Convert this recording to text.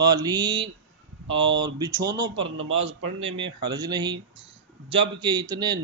कालीन और बिछौनों पर नमाज पढ़ने में हरज नहीं, जबकि इतने।